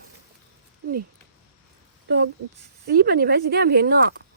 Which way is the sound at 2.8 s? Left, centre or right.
Right.